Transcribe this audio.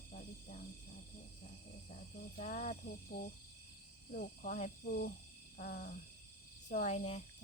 ปริตังสาธุสาธุสาธุสาธุปู ลูกขอให้ปู ซอยเนี่ย